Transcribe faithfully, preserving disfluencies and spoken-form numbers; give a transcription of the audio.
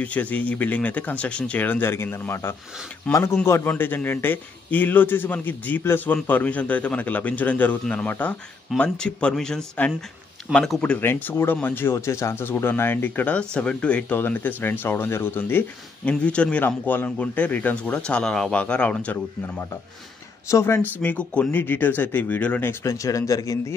Use చేసి ఈ building అయితే కన్స్ట్రక్షన్ చేయడం జరిగిందనమాట. మనకు ఇంకో అడ్వాంటేజ్ ఏంటంటే ఈ ఇల్లు వచ్చేసి మనకి G plus one పర్మిషన్తో అయితే మనకి లభించడం జరుగుతుంది అనమాట. మంచి పర్మిషన్స్ అండ్ మనకు ఇప్పుడు రెంట్స్ కూడా మంచిగా వచ్చే ఛాన్సెస్ కూడా ఉన్నాయండి. ఇక్కడ seven to eight thousand అయితే రెంట్స్ రావడం జరుగుతుంది. ఇన్ ఫ్యూచర్ మీరు అమ్ముకోవాలనుకుంటే రిటర్న్స్ కూడా చాలా బాగా రావడం జరుగుతుంది అనమాట. సో ఫ్రెండ్స్, మీకు కొన్ని డీటెయిల్స్ అయితే వీడియోలోనే ఎక్స్ప్లెయిన్ చేయడం జరిగింది.